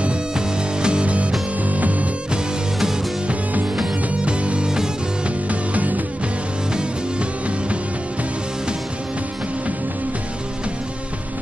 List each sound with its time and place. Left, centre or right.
0.8 s music: right
4.1 s music: right
5.5 s music: right
6.7 s music: right